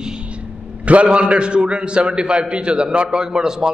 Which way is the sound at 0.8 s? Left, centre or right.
Right.